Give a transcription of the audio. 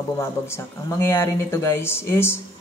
Bumabagsak. Ang mangyayari nito guys is